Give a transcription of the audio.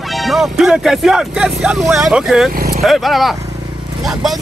Non. Tu me questionnes? Questionne, ouais. Ok. Eh, va là-bas.